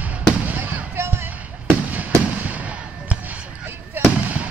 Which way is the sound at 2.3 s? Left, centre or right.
Right.